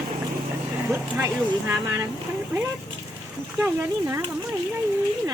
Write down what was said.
บึดให้หลุยพามานะ ไม่เล็ก ใจ้อันนี้นะ มันไม่ได้นี่นะ